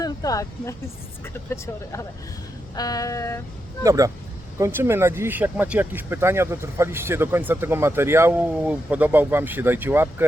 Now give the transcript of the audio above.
Tak, no jest skarpeciory, ale... Dobra, kończymy na dziś. Jak macie jakieś pytania, dotrwaliście do końca tego materiału, podobał Wam się, dajcie łapkę.